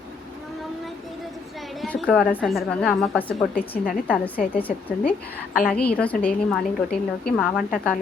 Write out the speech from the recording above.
శుక్రవారం సందర్భంగా అమ్మ పసుపు బొట్టు ఇచ్చిందని తనుసి అయితే చెప్తుంది. అలాగే ఈరోజు డైలీ మార్నింగ్ రొటీన్లోకి మా వంటకాలు.